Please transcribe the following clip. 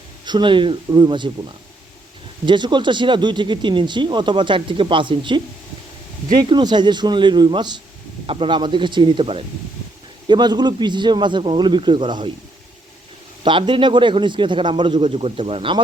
সোনালি রুই মাছের পোনা। যে সকল চাষিরা 2 থেকে 3 ইঞ্চি অথবা 4 থেকে 5 ইঞ্চি যে কোনো সাইজের সোনালি রুই মাছ আপনারা আমাদের কাছ থেকে নিতে পারেন। এই মাছগুলো পিস হিসেবে মাছের পোনাগুলো বিক্রয় করা হয়। তো আর দেরি না করে এখন স্ক্রিনে থাকা নাম্বারে যোগাযোগ করতে পারেন। আমাদের।